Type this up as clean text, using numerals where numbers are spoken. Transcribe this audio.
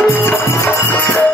(no speech)